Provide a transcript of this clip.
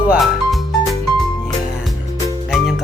Yan. Ganyan.